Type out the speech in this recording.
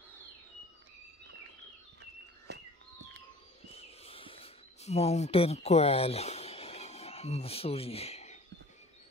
Mountain quail, Mussoorie.